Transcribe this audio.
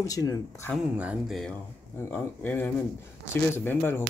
뒤꿈치는 감으면 안 돼요. 왜냐하면 집에서 맨발로.